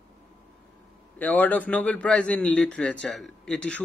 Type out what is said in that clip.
Award of Nobel Prize in Literature, এটি।